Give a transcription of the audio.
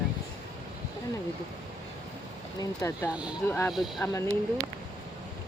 Ana gitu. Ninta tama ju abet ama nindu.